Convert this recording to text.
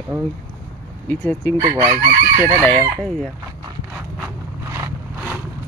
Ơi, đi xe chân tôi hoài, chiếc xe nó đèo cái gì à?